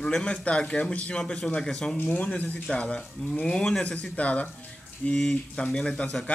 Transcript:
Problema está que hay muchísimas personas que son muy necesitadas, muy necesitadas, y también le están sacando.